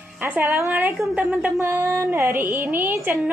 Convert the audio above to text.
Assalamualaikum teman-teman. Hari ini Cenuk.